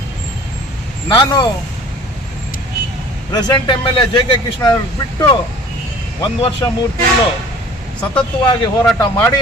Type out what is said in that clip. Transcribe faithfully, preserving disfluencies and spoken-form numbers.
ನಾನು present M L A J K Krishna ಬಿಟ್ಟು ಒಂದು ವರ್ಷ ಮೂರು ತಿಂಗಳು ಸತತವಾಗಿ ಹೋರಾಟ ಮಾಡಿ.